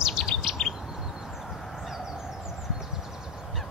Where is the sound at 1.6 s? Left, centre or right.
Centre.